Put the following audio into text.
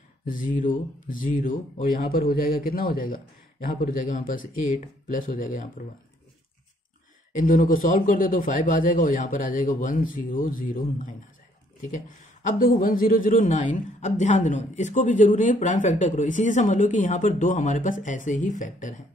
0 0 और यहाँ पर हो जाएगा कितना हो जाएगा, यहाँ पर हो जाएगा हमारे पास 8 प्लस हो जाएगा यहाँ पर 1। इन दोनों को सॉल्व कर दो तो 5 आ जाएगा और यहाँ पर आ जाएगा 1009 आ जाएगा, ठीक है। अब देखो 1009, अब ध्यान देना इसको भी जरूरी है प्राइम फैक्टर करो, इसी से समझ लो कि यहाँ पर दो हमारे पास ऐसे ही फैक्टर हैं।